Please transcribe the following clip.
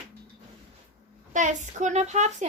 แต่คุณภาพเสียง